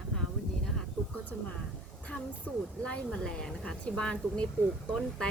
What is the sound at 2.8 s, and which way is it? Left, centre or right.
Speech, centre.